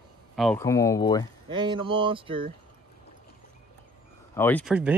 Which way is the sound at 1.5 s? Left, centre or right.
Centre.